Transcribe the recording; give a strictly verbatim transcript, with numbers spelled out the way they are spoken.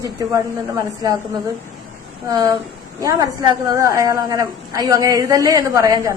ചുറ്റുപാടിൽ നിന്ന് മനസ്സിലാക്കുന്നത്, ഞാൻ മനസ്സിലാക്കുന്നത് അയാൾ അങ്ങനെ അയ്യോ അങ്ങനെ എഴുതല്ലേ എന്ന് പറയാൻ ചാൻസ്.